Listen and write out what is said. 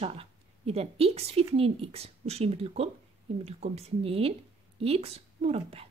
إذا x في 2 x واش يمد لكم؟ يمد لكم 2 x مربع.